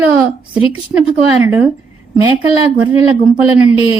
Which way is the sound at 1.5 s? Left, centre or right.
Centre.